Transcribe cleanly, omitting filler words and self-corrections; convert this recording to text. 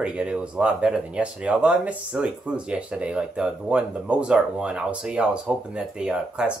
Pretty good. It was a lot better than yesterday. Although I missed silly clues yesterday, like the Mozart one. I was hoping that the classical